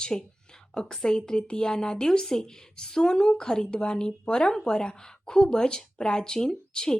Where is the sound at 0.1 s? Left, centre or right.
Centre.